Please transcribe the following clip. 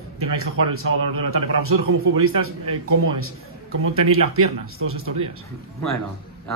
Tengáis que jugar el sábado a las 2 de la tarde. Para vosotros como futbolistas, ¿cómo es? ¿Cómo tenéis las piernas todos estos días? Bueno,